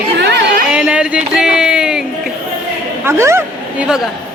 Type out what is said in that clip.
Energy drink. अगं, हे बघा.